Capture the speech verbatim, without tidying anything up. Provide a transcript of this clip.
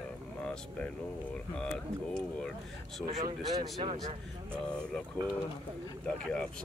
Mask पहनो और हाथ धो और सोशल डिस्टेंसिंग रखो ताकि आप।